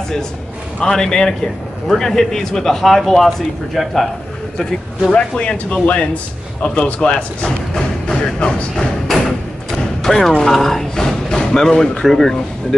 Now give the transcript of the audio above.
On a mannequin. And we're going to hit these with a high velocity projectile. So if you directly into the lens of those glasses. Here it comes. Remember when Kruger